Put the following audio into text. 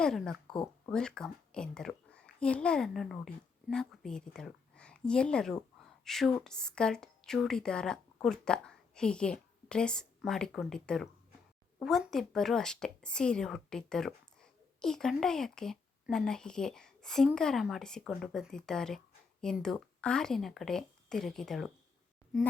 ಎಲ್ಲರೂ ನಕ್ಕು welcome ಎಂದರು. ಎಲ್ಲರನ್ನೂ ನೋಡಿ ನಗು ಬೀರಿದಳು. ಎಲ್ಲರೂ ಶೂಟ್, ಸ್ಕರ್ಟ್, ಚೂಡಿದಾರ, ಕುರ್ತಾ ಹೀಗೆ ಡ್ರೆಸ್ ಮಾಡಿಕೊಂಡಿದ್ದರು. ಒಂದಿಬ್ಬರು ಅಷ್ಟೇ ಸೀರೆ ಉಟ್ಟಿದ್ದರು. ಈ ಗಂಡ ಯಾಕೆ ನನ್ನ ಹೀಗೆ ಸಿಂಗಾರ ಮಾಡಿಸಿಕೊಂಡು ಬಂದಿದ್ದಾರೆ ಎಂದು ಆರ್ಯನ ಕಡೆ ತಿರುಗಿದಳು.